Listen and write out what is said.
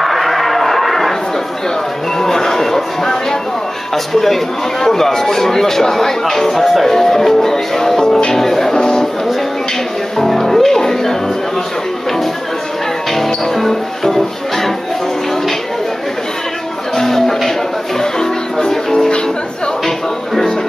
あそこで今度あそこで飲みましょう。あ、初台。